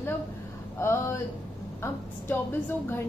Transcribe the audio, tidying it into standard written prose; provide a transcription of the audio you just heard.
मतलब आप चौबीसों घंटे।